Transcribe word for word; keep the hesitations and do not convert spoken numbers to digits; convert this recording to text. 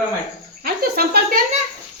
હાલ તું સંપલ પહેર ને.